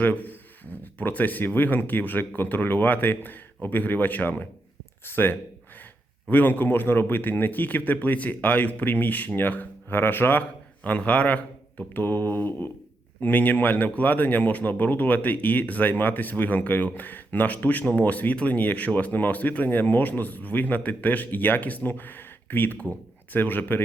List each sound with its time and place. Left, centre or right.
0.0 s a man's voice: left